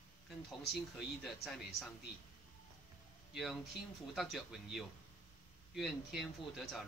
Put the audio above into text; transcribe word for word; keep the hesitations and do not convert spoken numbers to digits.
更同心合一的赞美上帝，让天父得着荣耀，愿天父得着。